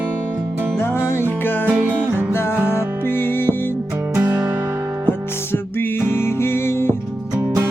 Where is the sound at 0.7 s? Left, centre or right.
Left.